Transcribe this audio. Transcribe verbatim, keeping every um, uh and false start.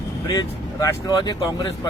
Bridge Rashtrawadi Congress.